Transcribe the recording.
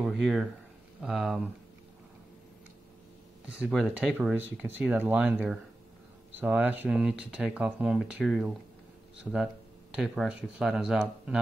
Over here, this is where the taper is. You can see that line there. So I actually need to take off more material so that taper actually flattens out.